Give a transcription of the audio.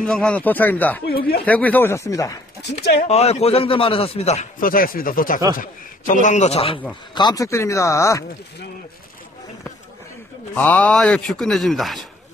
금성산 도착입니다. 여기야? 대구에서 오셨습니다. 진짜야? 아, 고생들 많으셨습니다. 도착했습니다. 도착, 도착. 정상 도착. 감축드립니다. 아, 여기 view 끝내줍니다.